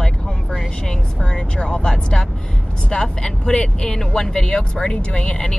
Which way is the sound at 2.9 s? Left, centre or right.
Centre.